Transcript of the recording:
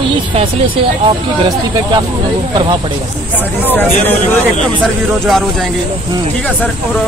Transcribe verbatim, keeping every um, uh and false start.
इस फैसले से आपकी गृहस्थी पर क्या प्रभाव पड़ेगा? सर, इस फैसले से एक तो सर बेरोजगार हो जाएंगे, ठीक है सर, और।